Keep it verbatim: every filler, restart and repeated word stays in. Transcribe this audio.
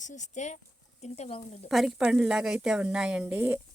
చూస్తే తింటే బాగుండదు. పరికి పండ్లలాగా అయితే ఉన్నాయండి.